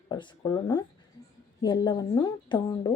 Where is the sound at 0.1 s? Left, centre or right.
Centre.